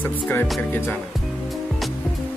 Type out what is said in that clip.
Subscribe करके जाना।